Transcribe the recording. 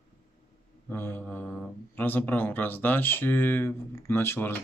Разобрал раздачи, начал.